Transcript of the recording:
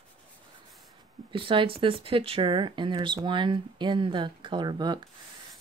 Besides this picture, and there's one in the color book,